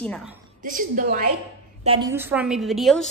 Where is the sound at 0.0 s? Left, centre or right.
Centre.